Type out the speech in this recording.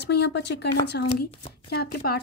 मैं यहाँ पर चेक करना चाहूँगी क्या आपके पार्टनर।